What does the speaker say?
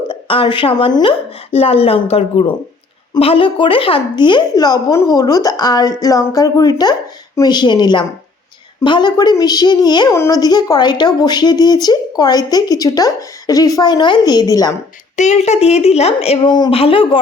আর সামান্য লাল লঙ্কার গুঁড়ো। ভালো করে হাত দিয়ে লবণ, হলুদ আর লঙ্কার গুঁড়িটা মিশিয়ে নিলাম। ভালো করে মিশিয়ে নিয়ে অন্যদিকে কড়াইটাও বসিয়ে দিয়েছি। কড়াইতে কিছুটা রিফাইন অয়েল দিয়ে দিলাম। তেলটা দিয়ে দিলাম এবং ভালো।